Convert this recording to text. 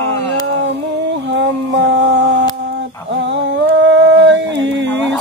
Ya Muhammad alaihi.